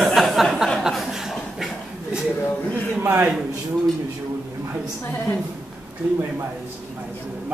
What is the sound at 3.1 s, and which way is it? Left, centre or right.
Speech, centre.